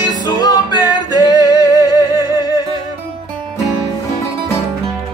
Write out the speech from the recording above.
Isso ou perder.